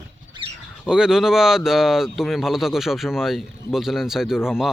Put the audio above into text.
ওকে, ধন্যবাদ। তুমি ভালো থাকো সবসময়, বলছিলেন সাইদুর রহমান।